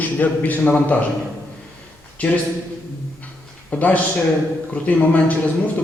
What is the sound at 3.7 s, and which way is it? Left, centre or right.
A man's voice, left.